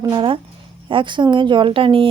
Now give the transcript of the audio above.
আপনারা একসঙ্গে জলটা নিয়ে।